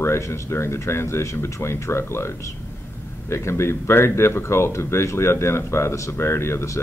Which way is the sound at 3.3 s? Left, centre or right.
Left.